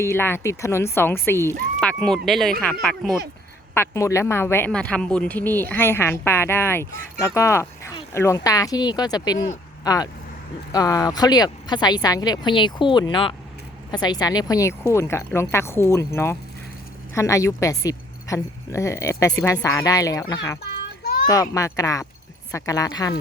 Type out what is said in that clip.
ลีลาติดถนน24ปักหมุดได้เลยค่ะ ปักหมุด ปักหมุดแล้วมาแวะมาทำบุญที่นี่ให้อาหารปลาได้ แล้วก็ หลวงตาที่นี่ก็จะเป็น เขาเรียกภาษาอีสานเขาเรียกพ่อใหญ่คูนเนาะ ภาษาอีสานเรียกพ่อใหญ่คูนกับหลวงตาคูณเนาะ ท่านอายุ80 พรรษาได้แล้วนะคะ ก็มากราบสักการะท่าน